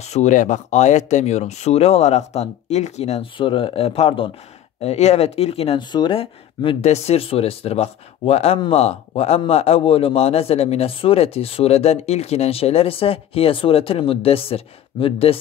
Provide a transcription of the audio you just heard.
Sure, bak ayet demiyorum. Sure olaraktan ilk inen sure, pardon. Evet, ilk inen sure Müddessir suresidir bak. Ve emma evvelu ma nezele mines sureti, sureden ilk inen şeyler ise hiye suretul Müddessir.